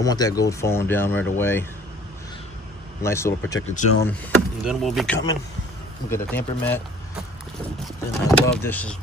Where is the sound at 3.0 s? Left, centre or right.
Centre.